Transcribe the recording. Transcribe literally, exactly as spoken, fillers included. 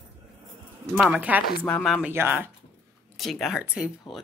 Mama Kathy's my mama, y'all. She got her teeth pulled.